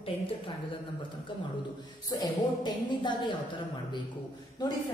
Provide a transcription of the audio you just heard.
10th triangular number ತನಕ ಮಾಡೋದು. So above 10 ಇದ್ದಾಗ ಯಾವ ತರ ಮಾಡಬೇಕು ನೋಡಿ.